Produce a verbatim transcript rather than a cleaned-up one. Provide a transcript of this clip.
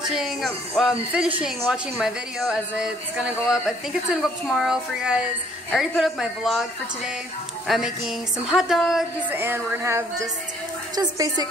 Watching, um, finishing watching my video as it's gonna go up. I think it's gonna go up tomorrow for you guys. I already put up my vlog for today. I'm making some hot dogs and we're gonna have just, just basic.